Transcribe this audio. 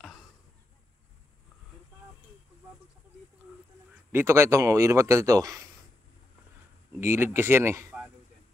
Dito kayo itong, oh, ilipat ka dito. Gilid kasi yan eh.